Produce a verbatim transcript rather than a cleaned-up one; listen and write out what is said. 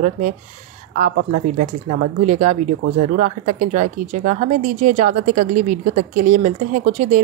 में आप अपना फीडबैक लिखना मत भूलिएगा। वीडियो को ज़रूर आखिर तक एंजॉय कीजिएगा। हमें दीजिए इजाज़त एक अगली वीडियो तक के लिए। मिलते हैं कुछ ही देर।